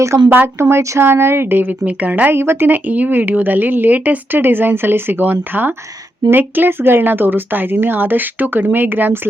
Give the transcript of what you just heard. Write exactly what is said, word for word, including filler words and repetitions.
Welcome back to my channel Day with me Kannada. ಇವತ್ತಿನ ಈ ವಿಡಿಯೋದಲ್ಲಿ ಲೇಟೆಸ್ಟ್ ಡಿಸೈನ್ಸಲ್ಲಿ ಸಿಗುವಂಥ ನೆಕ್ಲೆಸ್ಗಳನ್ನ ತೋರಿಸ್ತಾ ಇದ್ದೀನಿ. ಆದಷ್ಟು ಕಡಿಮೆ ಗ್ರಾಮ್ಸ್.